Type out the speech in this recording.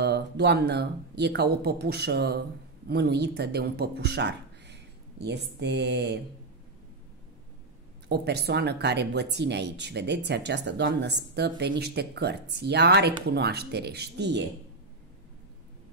Doamnă e ca o păpușă mânuită de un păpușar. Este o persoană care vă ține aici. Vedeți, această doamnă stă pe niște cărți. Ea are cunoaștere, știe.